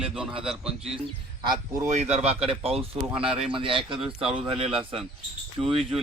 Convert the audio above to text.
2025. आज पूर्व विदर्भाकडे पाऊस सुरू होणार आहे, म्हणजे एकादश चालू झालेला असन 24 जुलै.